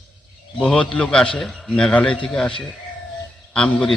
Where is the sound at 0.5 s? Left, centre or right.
Left.